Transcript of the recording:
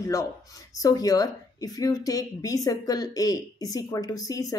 Law. So here if you take B circle A is equal to C